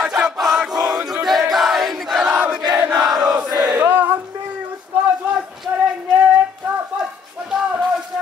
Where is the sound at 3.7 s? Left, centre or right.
Right.